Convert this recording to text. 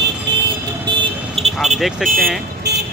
आप देख सकते हैं।